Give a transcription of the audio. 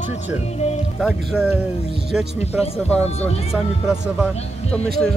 Nauczyciel. Także z dziećmi pracowałem, z rodzicami pracowałem. To myślę,